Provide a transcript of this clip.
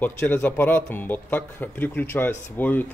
Вот через аппарат вот так переключаю свой.